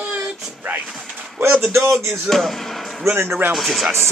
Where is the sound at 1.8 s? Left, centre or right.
Right.